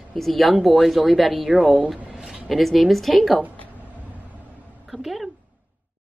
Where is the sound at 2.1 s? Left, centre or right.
Centre.